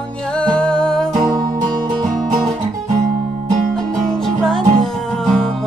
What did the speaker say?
I need you right now.